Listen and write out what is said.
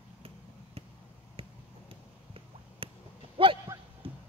Wait.